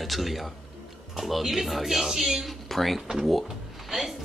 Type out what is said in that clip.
Too, y'all. I love getting all y'all prank what.